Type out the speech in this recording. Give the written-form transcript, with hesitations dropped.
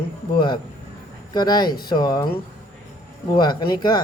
บวกก็ได้ 2 บวก อันนี้ก็